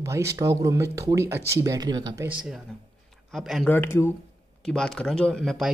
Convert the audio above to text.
भाई स्टॉक रोम में थोड़ी अच्छी बैटरी बैकअप है इससे ज़्यादा। आप एंड्रॉयड क्यू की बात कर रहा हूँ जो मैं पाई।